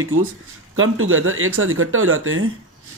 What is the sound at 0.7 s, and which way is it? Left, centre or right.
Speech, right.